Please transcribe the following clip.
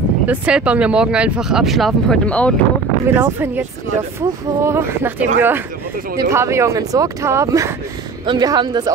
Das Zelt bauen wir morgen einfach ab, schlafen heute im Auto. Wir laufen jetzt wieder vor, nachdem wir den Pavillon entsorgt haben. Und wir haben das